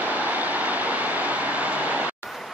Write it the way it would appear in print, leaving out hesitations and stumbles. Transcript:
(no speech)